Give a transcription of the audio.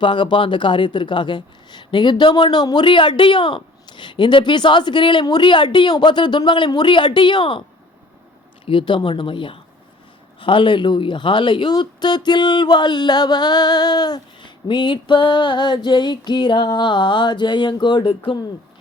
இருப்பாங்கப்பா அந்த காரியத்திற்காக. நீ யுத்தம் பண்ணும், முறி அடியும், இந்த பிசாசு கிரியைகளை முறி அடியும், உபத்திர துன்பங்களை முறி அடியும், யுத்தம் பண்ணும் ஐயா. ஹல்லேலூயா. யுத்தத்தில் வல்லவர் மீட்ப ஜெயிக்கிறா, ஜெயம் கொடுக்கும்.